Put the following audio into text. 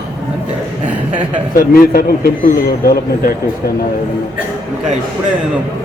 అంతే. సార్, మీ తరఫున temple development activities ఏమైనా? ఇంకా ఇప్పుడే నేను.